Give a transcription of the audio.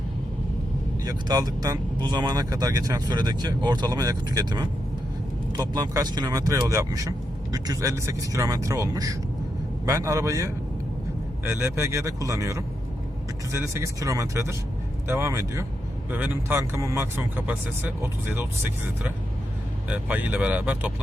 Yakıt aldıktan bu zamana kadar geçen süredeki ortalama yakıt tüketimim. Toplam kaç kilometre yol yapmışım? 358 kilometre olmuş. Ben arabayı LPG'de kullanıyorum. 358 kilometredir devam ediyor. Ve benim tankımın maksimum kapasitesi 37-38 litre. Payıyla beraber toplam.